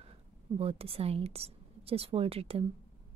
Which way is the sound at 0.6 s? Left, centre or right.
Centre.